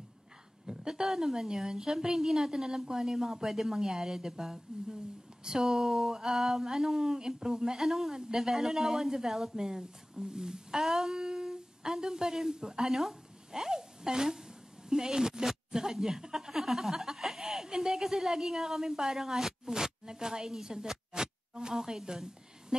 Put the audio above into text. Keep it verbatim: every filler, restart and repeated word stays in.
Totoo naman yun. Siyempre, hindi natin alam kung ano yung mga pwede mangyari, di ba? So, um, anong improvement? Anong development? Ano na one development? Mm-mm. Um, andun pa rin po. Ano? Ay! Ano? Nainis daw sa kanya. Hindi, kasi lagi nga kami parang aso po. Nagkakainisan talaga. Ang okay doon.